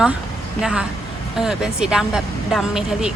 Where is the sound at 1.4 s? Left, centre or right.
Centre.